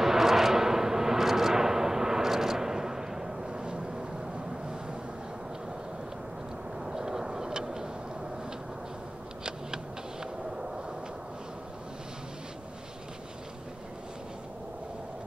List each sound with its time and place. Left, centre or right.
0.0 s vehicle: centre
6.8 s vehicle: centre
10.2 s a sound: centre